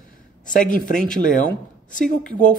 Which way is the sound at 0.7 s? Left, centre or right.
Left.